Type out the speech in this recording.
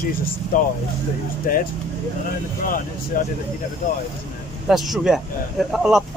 Jesus died, that he was dead. And I know in the Quran it's the idea that he never died, isn't it? That's true, yeah. Allah.